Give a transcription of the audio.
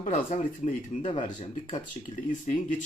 Birazdan ritim eğitimini de vereceğim. Dikkatli şekilde izleyin. Geç.